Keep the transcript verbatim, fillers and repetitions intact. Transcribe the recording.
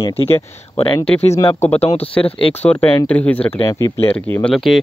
है, ठीक है। और एंट्री फ़ीस मैं आपको बताऊं तो सिर्फ एक सौ रुपये एंट्री फ़ीस रख रहे हैं फ़ी प्लेयर की, मतलब कि।